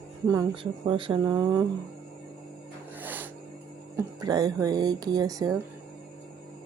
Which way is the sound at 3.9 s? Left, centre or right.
Centre.